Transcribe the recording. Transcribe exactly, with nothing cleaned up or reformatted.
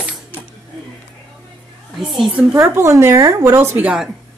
I see some purple in there. What else we got?